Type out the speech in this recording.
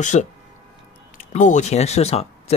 是目前市场在。